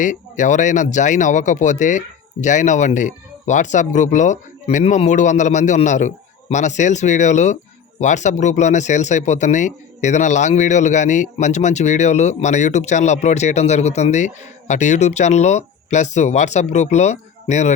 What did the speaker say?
ఎవరైనా జాయిన్ అవ్వకపోతే జాయిన్ అవ్వండి. వాట్సాప్ గ్రూప్లో మినిమం 300 మంది ఉన్నారు. మన సేల్స్ వీడియోలు వాట్సాప్ గ్రూప్లోనే సేల్స్ అయిపోతున్నాయి. ఏదైనా లాంగ్ వీడియోలు కానీ మంచి మంచి వీడియోలు మన YouTube channel upload చేయడం జరుగుతుంది. అటు యూట్యూబ్ ఛానల్లో ప్లస్ వాట్సాప్ గ్రూప్లో నేను.